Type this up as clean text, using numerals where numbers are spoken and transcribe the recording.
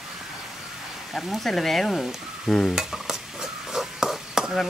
കർമൂസല്ലേ വേഗം വേവും. വെള്ളം.